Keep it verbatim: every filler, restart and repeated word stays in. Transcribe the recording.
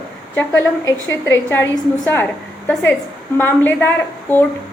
च्या कलम एकशे त्रेचाळीसनुसार तसेच मामलेदार कोर्ट.